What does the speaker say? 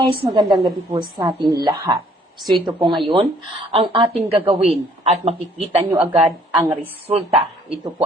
Guys, magandang gabi po sa ating lahat. So ito po ngayon ang ating gagawin at makikita nyo agad ang resulta. Ito po.